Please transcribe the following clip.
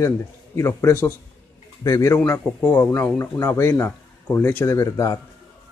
¿Entiendes? Y los presos bebieron una cocoa, una avena con leche de verdad.